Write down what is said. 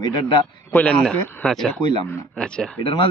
এটারটা কইলেন না। আচ্ছা, কইলাম না। আচ্ছা, এটার মাঝে।